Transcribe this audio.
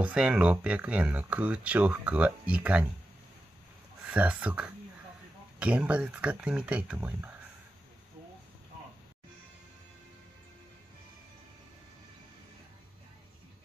5600円の空調服はいかに。早速現場で使ってみたいと思います。